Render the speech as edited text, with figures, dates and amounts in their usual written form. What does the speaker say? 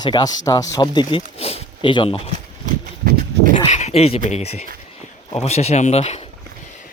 গাছ টাছ সব দিকে, এই জন্য এই যে পেয়ে গেছি অবশেষে আমরা।